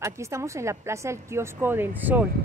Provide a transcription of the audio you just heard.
Aquí estamos en la Plaza del Kiosco del Sol.